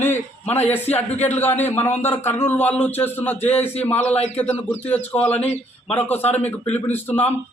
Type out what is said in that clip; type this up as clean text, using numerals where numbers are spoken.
మన ఎస్సీ అడ్వకేట్లు కానీ మనమందరం కర్నూలు వాళ్ళు చేస్తున్న జేఏసీ మాలల ఐక్యతను గుర్తు తెచ్చుకోవాలని మరొకసారి మీకు పిలుపునిస్తున్నాం.